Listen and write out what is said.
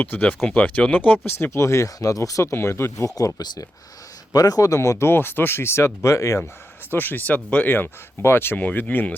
Тут іде в комплекті однокорпусні плуги, на 200-му йдуть двохкорпусні. Переходимо до 160 BN. 160 BN бачимо відмінності.